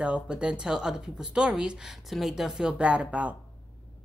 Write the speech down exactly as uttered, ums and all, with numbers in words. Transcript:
But then tell other people's stories to make them feel bad about.